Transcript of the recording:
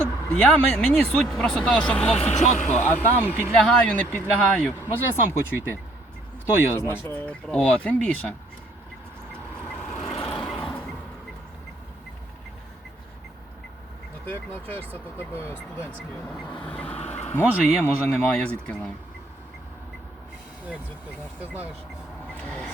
Мені суть просто того, що було все чітко, а там підлягаю, не підлягаю. Може, я сам хочу йти. Хто його Це знає? ваше право. О, тим більше. Ну ти як навчаєшся, то в тебе студентський, да? Може є, може немає, я звідки знаю. Ну, як звідки знаєш? Ти знаєш.